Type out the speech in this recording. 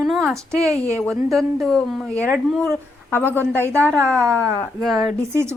ಅಷ್ಟೇ ಒಂದೊಂದು ಎರಡು ಮೂರು, ಅವಾಗೊಂದು ಐದಾರು ಡಿಸೀಸ್.